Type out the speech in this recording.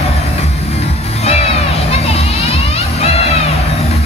みんなで。